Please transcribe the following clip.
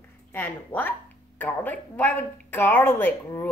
And what? Garlic? Why would garlic ruin?